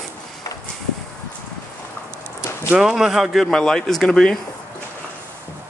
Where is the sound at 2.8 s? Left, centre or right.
Centre.